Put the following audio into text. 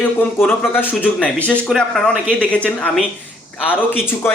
এরকম কোনো প্রকার সুযোগ নাই। বিশেষ করে আপনারা অনেকেই দেখেছেন, আমি আরও কিছু।